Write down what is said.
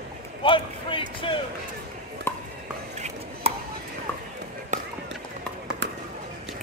1, 3, 2.